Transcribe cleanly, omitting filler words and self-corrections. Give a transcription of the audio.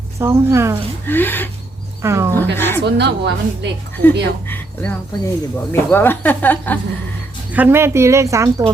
25เอา มันก็น่าสนเนาะเพราะว่ามันเลขคู่เดียว แล้วพ่อใหญ่จะบอกเด็กว่า คันแม่ตีเลขสามตัว